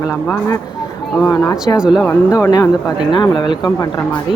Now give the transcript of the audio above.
வாங்க. நாச்சியார்ஸ் உள்ள வந்த உடனே வந்து பார்த்திங்கன்னா நம்மளை welcome பண்ணுற மாதிரி.